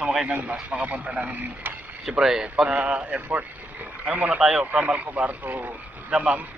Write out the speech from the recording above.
Sumakay ng bus, makapunta ng Siyempre, pag sa airport. Ano muna tayo, from Al Khobar to Dammam.